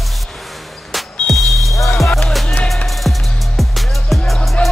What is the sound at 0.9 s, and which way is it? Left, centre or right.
Music, centre.